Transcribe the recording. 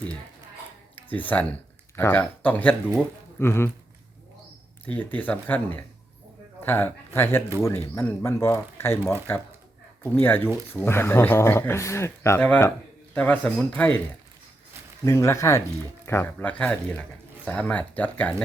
สิสั้นแล้วก็ต้องเฮ็ดดู อือฮึ ที่สำคัญเนี่ย ถ้าเฮ็ดดูนี่ มันบ่ใครเหมาะกับผู้มีอายุสูงปานใด ครับ แต่ว่า ครับ แต่ว่าสมุนไพรเนี่ยหนึ่งราคาดี ครับ ราคาดีแล้วก็สามารถจัดการใน